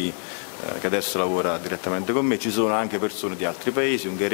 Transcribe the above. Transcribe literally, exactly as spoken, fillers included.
eh, che adesso lavora direttamente con me. Ci sono anche persone di altri paesi, ungheresi.